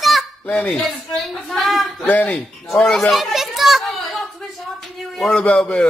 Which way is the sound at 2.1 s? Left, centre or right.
Left.